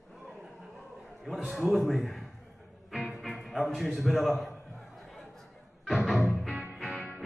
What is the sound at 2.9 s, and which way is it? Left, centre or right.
Music, centre.